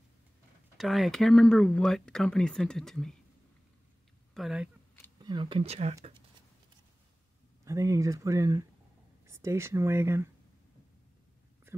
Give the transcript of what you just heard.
Die. I can't remember what company sent it to me, but I, can check. I think you can just put in station wagon.